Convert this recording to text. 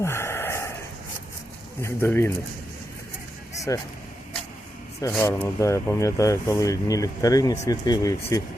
Як до війни. Все. Все гарно, да, я пам'ятаю, коли ні ліхтарі не світили, і всі.